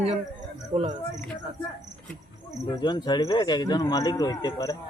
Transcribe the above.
বলা আছে। দুজন ছাড়বে, একজন মালিক রইতে পারে।